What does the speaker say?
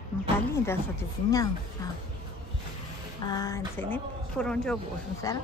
Não tá linda essa vizinhança? Ai, não sei nem por onde eu vou, sinceramente.